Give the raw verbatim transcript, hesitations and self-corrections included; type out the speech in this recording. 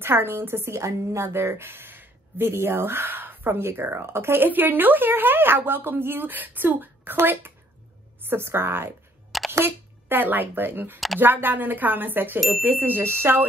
Turning to see another video from your girl, okay? If you're new here, hey, I welcome you to click subscribe, hit that like button, drop down in the comment section if this is your show.